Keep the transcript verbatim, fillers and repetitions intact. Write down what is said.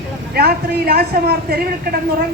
രാത്രിയിൽ ആശമാർ തെരുവിൽ കിടന്നുറങ്ങും.